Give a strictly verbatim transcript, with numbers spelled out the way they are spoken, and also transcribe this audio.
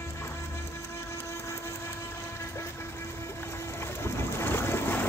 (no speech)